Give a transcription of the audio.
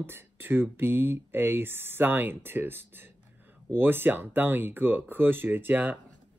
To be a scientist. 我想当一个科学家。